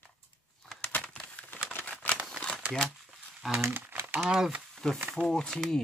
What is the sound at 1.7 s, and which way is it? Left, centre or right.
Camera, left.